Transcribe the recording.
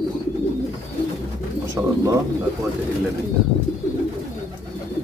ما شاء الله لا قوة الا بالله.